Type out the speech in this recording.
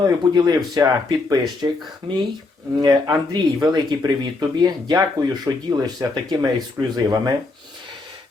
Мною поділився підписчик мій. Андрій, великий привіт тобі. Дякую, що ділишся такими ексклюзивами.